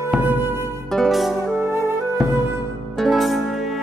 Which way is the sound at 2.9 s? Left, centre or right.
Centre.